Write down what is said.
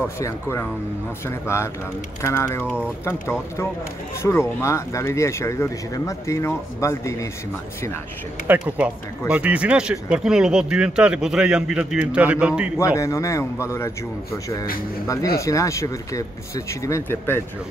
Sì, ancora non se ne parla. Canale 88 su Roma dalle 10 alle 12 del mattino, Baldini si nasce. Ecco qua, Baldini si nasce, sì. Qualcuno lo può diventare, potrei ambire a diventare Baldini? Guarda, no. Non è un valore aggiunto, cioè, Baldini si nasce perché se ci diventi è peggio.